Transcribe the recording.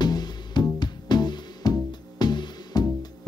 (no speech)